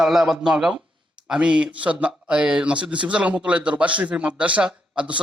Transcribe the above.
জালালাবাদ নোয়াগাঁও। আমি সৈয়দ নাসিরুদ্দিন সিফুল রহমতুল্লাহ দরবার শরীফের মাদ্রাসা।